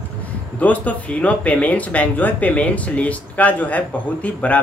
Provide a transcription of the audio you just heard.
दोस्तों Fino payments bank जो है पेमेंट्स लिस्ट का जो है बहुत ही बड़ा